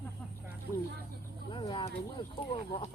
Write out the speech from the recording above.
แล้วเวลาไปเมื่อคู่บ่